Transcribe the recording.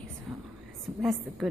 So that's the good.